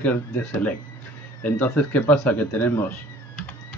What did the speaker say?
De select. Entonces, ¿qué pasa? Que tenemos